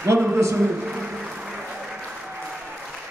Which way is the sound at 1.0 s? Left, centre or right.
Centre.